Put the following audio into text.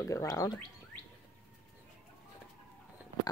Get loud.